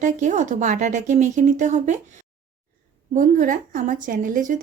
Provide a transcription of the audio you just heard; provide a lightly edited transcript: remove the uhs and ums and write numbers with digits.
অথবা আটাটাকে মেখে নিতে হবে। বন্ধুরা, আমার চ্যানেলে যদি